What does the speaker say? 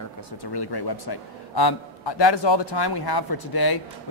So it's a really great website. That is all the time we have for today.